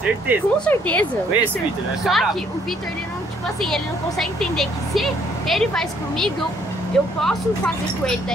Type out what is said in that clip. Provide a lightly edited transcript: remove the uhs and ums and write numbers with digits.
Certeza. Com certeza. Conheço o Vitor, vai ficar bravo. Só que o Vitor, ele não, tipo assim, ele não consegue entender que se ele faz comigo, eu posso fazer com ele.